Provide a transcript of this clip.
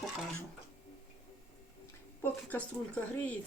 Покажу. Поки каструлька гріється.